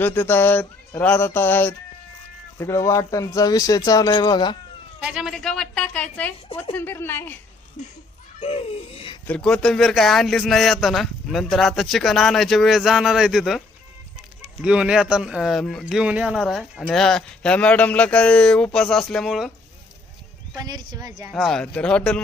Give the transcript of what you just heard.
ज्योतिताई आहेत, राधाताई आहेत. तिकडे वाटणचा विषय चालू आहे बघा. त्याच्यामध्ये गवत टाकायचंय, कोथिंबीर नाही. तर कोथिंबीर काय आणलीच नाही येताना. नंतर आता चिकन आणायच्या वेळेस जाणार आहे तिथं, घेऊन येणार आहे. आणि ह्या ह्या मॅडमला काही उपास असल्यामुळं पनीरची भाजी. हा, तर हॉटेल.